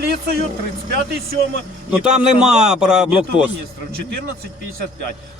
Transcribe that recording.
Міліцію 35 7. Ну, там нема про блокпост. Міністрів 1455.